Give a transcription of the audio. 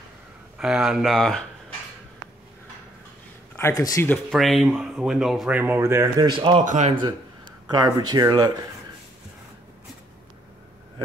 And I can see the frame, the window frame over there. There's all kinds of garbage here, look.